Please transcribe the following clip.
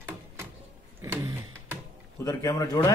उधर कैमरा जोड़ा।